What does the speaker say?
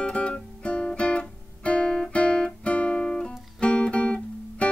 (no speech)